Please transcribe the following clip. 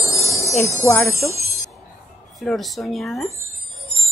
El cuarto, Flor Soñada.